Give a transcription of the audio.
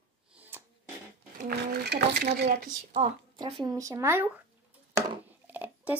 Teraz może jakiś... O, trafił mi się maluch. To